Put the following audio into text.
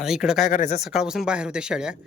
आता इकडं काय करायचं, सकाळपासून बाहेर होत्या शेळ्या.